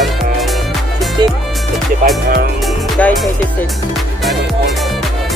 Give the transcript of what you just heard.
Ang 60. 65 ang Guys, 86.